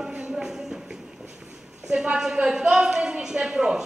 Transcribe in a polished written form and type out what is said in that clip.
Se face că toți sunteți niște proști.